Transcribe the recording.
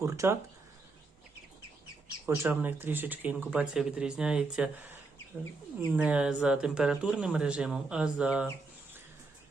Курчат. Хоча в них трішечки інкубація відрізняється не за температурним режимом, а за